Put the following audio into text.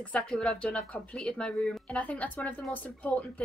Exactly what I've done. I've completed my room, and I think that's one of the most important